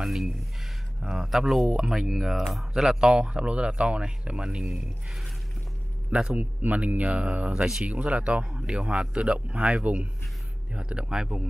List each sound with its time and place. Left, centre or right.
0.0 s speech: centre
6.0 s a man's voice: right
6.3 s speech: right; by 11.4 s centre